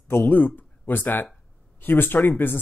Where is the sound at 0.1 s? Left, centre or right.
Left.